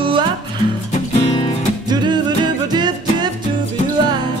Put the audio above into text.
Up.